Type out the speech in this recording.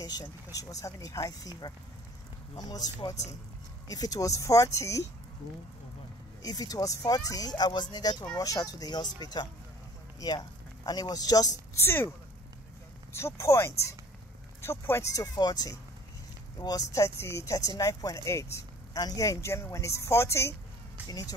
Because she was having a high fever, almost 40. If it was 40, I was needed to rush her to the hospital. Yeah, and it was just 2 points to 40. It was 30, 39.8. And here in Germany, when it's 40, you need to